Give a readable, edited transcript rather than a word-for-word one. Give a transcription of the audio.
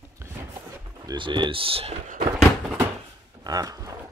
This is...